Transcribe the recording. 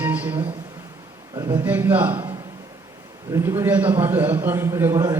విషయమే. మరి ప్రత్యేకంగా ప్రింట్ మీడియాతో పాటు ఎలక్ట్రానిక్ మీడియా కూడా.